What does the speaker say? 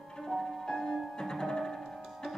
(no speech)